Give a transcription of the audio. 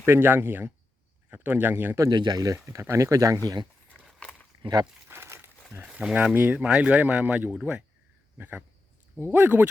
เป็นยางเหียง ครับต้นยางเหียงต้นใหญ่ๆเลยนะครับ อันนี้ก็ยางเหียง นะครับ งามๆมีไม้เลื้อยมาอยู่ด้วย นะครับโอ้ยคุณผู้ชม